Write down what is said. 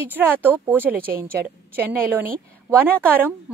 హిజ్రాతో పూజలు చేయించాడు. చెన్నైలోని వనాకారం